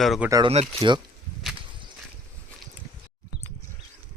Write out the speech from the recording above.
ઘટાડો નથી થયો.